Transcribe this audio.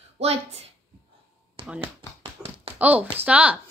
What? Oh no. Oh, stop.